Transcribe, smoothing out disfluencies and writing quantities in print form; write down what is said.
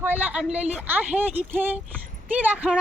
दाखवायला आणलेली आहे इथे, ती दाखवणार.